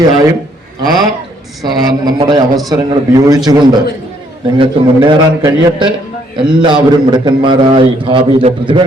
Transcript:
തീർച്ചയായും നമ്മുടെ അവസരങ്ങൾ ഉപയോഗിച്ചുകൊണ്ട് നിങ്ങൾക്ക് മുന്നേറാൻ കഴിയട്ടെ. എല്ലാവരും മിടുക്കന്മാരായി ഭാവിയിലെ പ്രതിഭ.